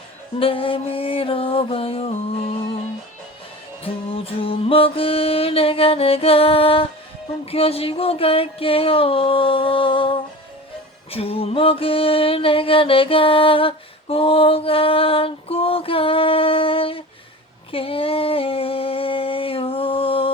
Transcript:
내밀어봐요. 두 주먹을 내가 움켜쥐고 갈게요. 주먹을 내가 꼭 안고 갈게요.